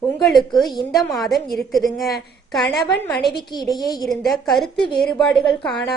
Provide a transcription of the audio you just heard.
உங்களுக்கு இந்த மாதம் இருக்குதுங்க. கணவன் மனைவிக்கு இடையே இருந்த கருத்து வேறுபாடுகள் காண.